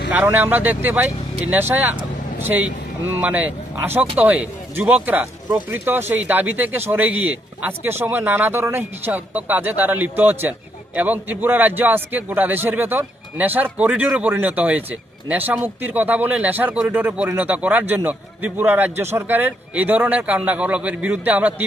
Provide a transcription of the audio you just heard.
কারণে আমরা দেখতে পাই এই নেশায় সেই মানে আসক্ত হয়ে যুবকরা প্রকৃত সেই দাবি থেকে সরে গিয়ে আজকের সময় নানা ধরনের হিংসাত্মক কাজে তারা লিপ্ত হচ্ছেন এবং ত্রিপুরা রাজ্য আজকে গোটা দেশের ভেতর নেশার করিডোরে পরিণত হয়েছে। নেশা মুক্তির কথা বলে নেশার করিডোরে পরিণত করার জন্য ত্রিপুরা রাজ্য সরকারের এই ধরনের কার্যকলাপের বিরুদ্ধে আমরা।